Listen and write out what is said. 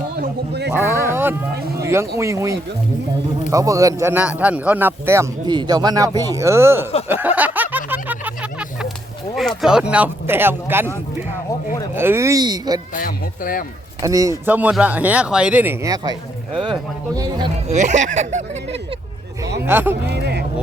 ของผมตัวใหญ่ ป๊าดเหลืองอุยหุย เขาบ่เอิ้นชนะท่านเขานับแต้มพี่เจ้ามานับพี่ เออ เขานับแต้มกัน เอ้ย แต้มหกแต้ม อันนี้สมมติว่าแหข่อยด้วยนี่แหข่อย เออ ตัวใหญ่นี่ครับ เอ้ย สอง เอ้า ตัวใหญ่นี่ โอ